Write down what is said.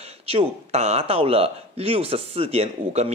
就达到了64.5个。